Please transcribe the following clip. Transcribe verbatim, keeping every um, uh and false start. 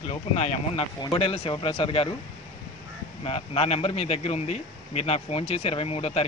లోపు నా అమౌంట్ నాకు ఫోన్. కోడెల శివప్రసాద్ గారు, నా- నా నెంబర్ మీ దగ్గర ఉంది, మీరు నాకు ఫోన్ చేసి ఇరవై మూడో తారీఖు.